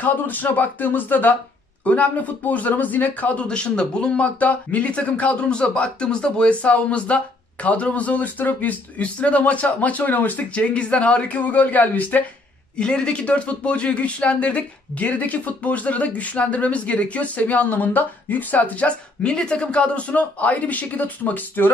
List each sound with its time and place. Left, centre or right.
0.0 s speech: left
3.4 s speech: centre
12.7 s speech: centre; by 21.6 s left